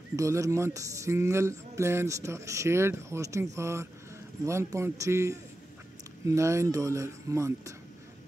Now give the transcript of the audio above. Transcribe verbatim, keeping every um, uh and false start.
dollar month. Single plan shared hosting for one point three nine dollar month.